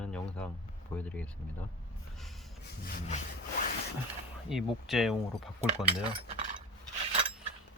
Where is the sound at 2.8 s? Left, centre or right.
Centre.